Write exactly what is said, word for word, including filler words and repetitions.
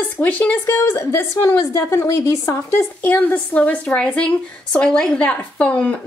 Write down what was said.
The squishiness goes, this one was definitely the softest and the slowest rising, so I like that foam.